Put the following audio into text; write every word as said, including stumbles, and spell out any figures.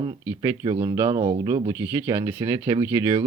İpek Yolu'ndan oldu. Bu kişi, kendisini tebrik ediyoruz.